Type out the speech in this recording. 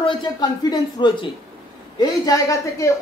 রয়েছে, কনফিডেন্স রয়েছে। এই জায়গা থেকে।